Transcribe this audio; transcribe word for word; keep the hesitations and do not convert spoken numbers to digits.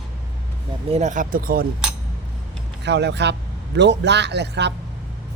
แบบนี้นะครับทุกคน เข้าแล้วครับโบะบละเลยครับ